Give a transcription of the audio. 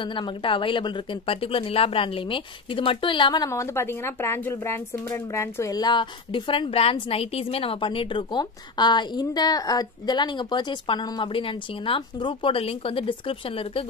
வந்து நம்மகிட்ட அவைலபிள் இருக்கு பர்டிகுலர் நிலா பிராண்ட்லையுமே. இது மட்டும் இல்லாமல் நம்ம வந்து பார்த்தீங்கன்னா பிராஞ்சுல் brand, Simran brand, so எல்லா டிஃப்ரெண்ட் பிராண்ட்ஸ் நைட்டிஸுமே நம்ம பண்ணிட்டு இருக்கோம். இதெல்லாம் நீங்கள் பர்ச்சேஸ் பண்ணணும் அப்படின்னு நினச்சிங்கன்னா குரூப்போட லிங்க் வந்து டிஸ்கிரிப்ஷனில் இருக்கு.